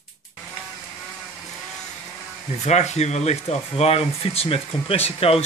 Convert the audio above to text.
Nu vraag je je wellicht af waarom fietsen met compressiekousen.